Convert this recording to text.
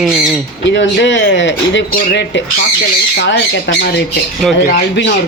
இது வந்து இதுக்கு ஒரு ரேட்டு. காக்டெயில் வந்து கலருக்கு ஏற்ற மாதிரி ரேட்டு. அதில் அல்பினோ.